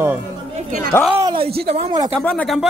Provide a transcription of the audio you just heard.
¡Oh, la bichita! Vamos, la campana, campana.